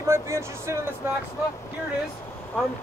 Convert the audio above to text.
You might be interested in this Maxima. Here it is.